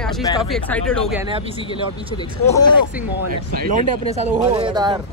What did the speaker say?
आशीष काफी एक्साइटेड हो गया ना पीसी के लिए, और पीछे देख सकते हो रिलैक्सिंग माहौल है, लौंडे अपने साथ। ओहो।